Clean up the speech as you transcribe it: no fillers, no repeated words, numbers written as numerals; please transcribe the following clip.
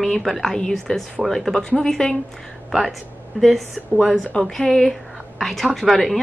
Me, but I used this for like the book to movie thing, but this was okay. I talked about it in